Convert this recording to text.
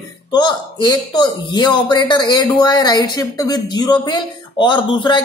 तो एक तो ये ऑपरेटर ऐड हुआ है right shift with zero fill, और दूसरा।